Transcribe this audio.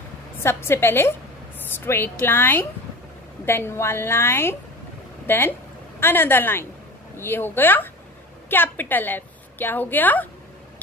सबसे पहले straight line, then one line, then another line. ये हो गया कैपिटल एफ। क्या हो गया?